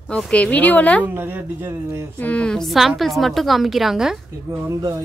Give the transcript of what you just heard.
Okay, வீடியோவில் நிறைய design. Samples மட்டும் காமிக்கிறாங்க. திருப்பி வந்து.